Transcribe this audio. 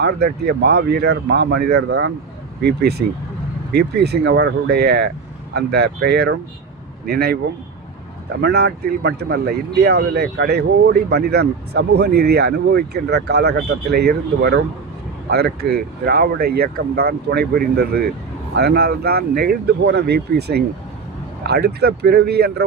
மார்தட்டிய மாவீரர் மாமனிதர் தான் விபி சிங். விபி சிங் அவர்களுடைய அந்த பெயரும் நினைவும் தமிழ்நாட்டில் மட்டுமல்ல, இந்தியாவிலே கடைகோடி மனிதன் சமூக நீதியை அனுபவிக்கின்ற காலகட்டத்தில் இருந்து வரும். அதற்கு திராவிட இயக்கம்தான் துணை புரிந்தது. அதனால்தான் நெகிழ்ந்து போன விபி சிங் அடுத்த பிறவி என்ற